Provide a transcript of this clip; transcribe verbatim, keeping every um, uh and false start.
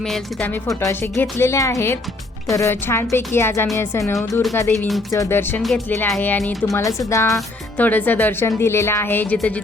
मिळेल तिथे आम्ही फोटो असे घेतलेले आहेत. तर छानपैकी आज आम्ही असं नवदुर्गा देवींचं दर्शन घेतलेलं आहे आणि तुम्हाला सुद्धा थोडंसं दर्शन दिलेलं आहे. जिथं जिथं.